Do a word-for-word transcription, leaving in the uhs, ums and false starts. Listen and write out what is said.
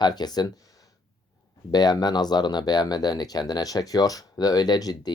Herkesin beğenme nazarını, beğenmelerini kendine çekiyor ve öyle ciddi.